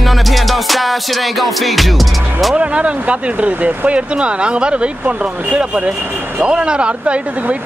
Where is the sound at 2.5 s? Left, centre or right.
Right.